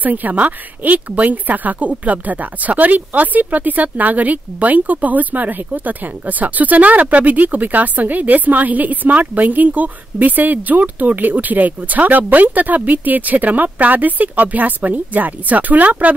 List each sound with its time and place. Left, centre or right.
0.0 s a woman's voice: right